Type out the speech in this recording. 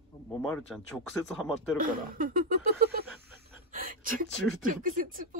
もうまるちゃん直接ハマってるから。重点。直接。